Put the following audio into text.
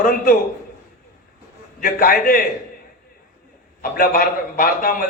परंतु जे कायदे आपल्या भारतामध्ये.